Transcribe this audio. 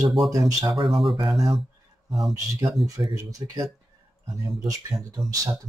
I bought them separate. I remember buying them. Just you got no figures with the kit, and then we just painted them, set them.